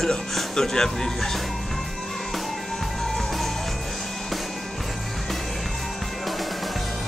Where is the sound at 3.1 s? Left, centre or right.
Centre.